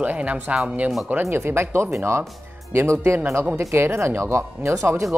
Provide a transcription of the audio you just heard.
Hay 5 sao nhưng mà có rất nhiều feedback tốt vì nó. Điểm đầu tiên là nó có một thiết kế rất là nhỏ gọn. Nếu so với chiếc.